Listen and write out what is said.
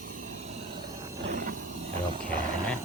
이렇게.